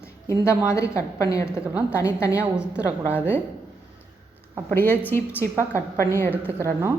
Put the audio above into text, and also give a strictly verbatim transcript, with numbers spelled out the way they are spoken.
இந்த மாதிரி கட் பண்ணி எடுத்துக்கிறணும். தனித்தனியாக உதுத்துறக்கூடாது. அப்படியே சீப் சீப்பாக கட் பண்ணி எடுத்துக்கிறணும்.